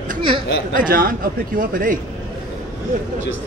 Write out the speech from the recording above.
Hi, John. I'll pick you up at 8. Just.